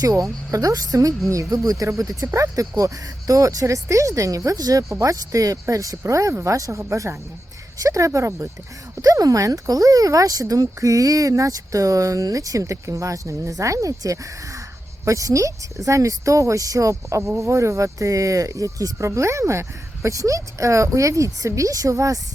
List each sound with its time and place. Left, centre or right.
0.0 s speech: right
9.0 s speech: right